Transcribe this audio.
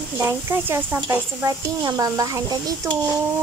Dan kacau sampai sebati dengan bahan-bahan tadi tu.